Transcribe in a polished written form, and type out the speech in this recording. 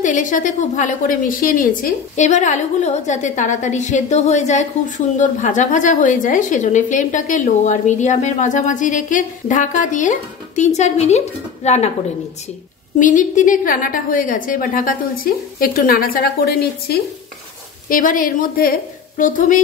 তেলের সাথে খুব ভালো করে মিশিয়ে নিয়েছি। এবার আলুগুলো যাতে তাড়াতাড়ি সেদ্ধ হয়ে যায়, খুব সুন্দর ভাজা ভাজা হয়ে যায়, সেজন্য ফ্লেমটাকে লো আর মিডিয়ামের মাঝামাঝি রেখে ঢাকা দিয়ে 3-4 মিনিট রান্না করে নিচ্ছি। মিনিট তিনেক রান্নাটা হয়ে গেছে। এবার ঢাকা তুলছি, একটু নাড়াচাড়া করে নিচ্ছি। এবার এর মধ্যে প্রথমেই